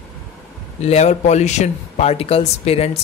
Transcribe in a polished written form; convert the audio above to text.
Level pollution particles parents.